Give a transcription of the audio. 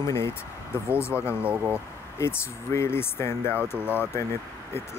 Illuminate the Volkswagen logo. It's really stand out a lot, and it